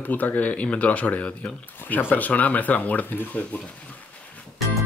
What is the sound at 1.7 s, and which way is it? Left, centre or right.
Speech, left.